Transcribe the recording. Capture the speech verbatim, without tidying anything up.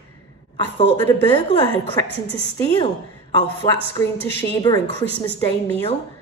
I thought that a burglar had crept in to steal our flat screen Toshiba and Christmas Day meal.